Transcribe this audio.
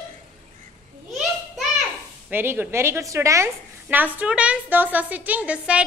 Is there. Very good, very good students. Now students, those are sitting this side.